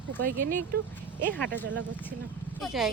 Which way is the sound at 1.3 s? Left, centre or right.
Centre.